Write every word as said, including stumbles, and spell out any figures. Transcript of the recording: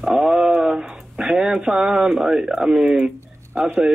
Uh, hand time, I, I mean, I say.